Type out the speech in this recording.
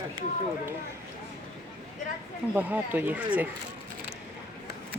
Ну, багато їх цих.